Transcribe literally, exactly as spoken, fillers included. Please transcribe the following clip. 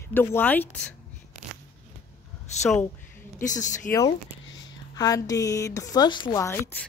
The white. So this is here, and the, the first light.